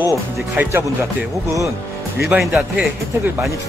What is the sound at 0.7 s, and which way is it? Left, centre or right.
Speech, right.